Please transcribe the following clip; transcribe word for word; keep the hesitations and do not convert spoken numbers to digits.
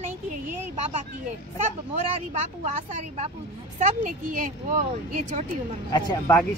नहीं किए, ये ही बाबा किए सब, मोरारी बापू, आसारी बापू, सब ने किए वो ये छोटी उम्र में। अच्छा, बागी।